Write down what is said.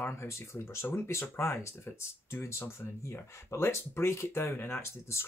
Farmhousey flavour, so I wouldn't be surprised if it's doing something in here. But let's break it down and actually describe.